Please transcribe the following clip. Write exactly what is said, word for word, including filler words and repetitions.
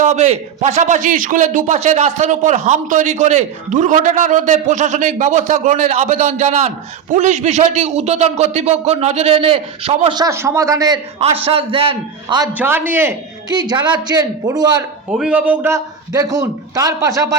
হবে। পাশাপাশি স্কুলের দুপাশে রাস্তার উপর হাম তৈরি করে দুর্ঘটনা রোধে প্রশাসনিক ব্যবস্থা গ্রহণের আবেদন জানান। পুলিশ বিষয়টি ঊর্ধ্বতন কর্তৃপক্ষ নজরে এনে সমস্যার সমাধানের আশ্বাস দেন। আর যা নিয়ে কি জানাচ্ছেন পড়ুয়ার অভিভাবকরা দেখুন। তার পাশাপাশি।